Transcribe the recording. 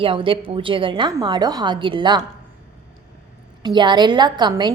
ಯಾವುದೇ ಪೂಜೆಗಳನ್ನ ಮಾಡೋ ಹಾಗಿಲ್ಲ. ಯಾರೆಲ್ಲ ಕಮೆಂಟ್.